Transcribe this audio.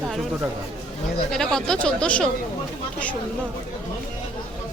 14 টাকা। এটা কত? 1400। কি সুন্দর।